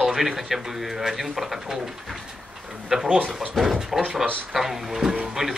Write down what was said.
Положили хотя бы один протокол допроса, поскольку в прошлый раз там были